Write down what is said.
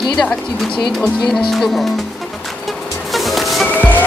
Jede Aktivität und jede Stimme.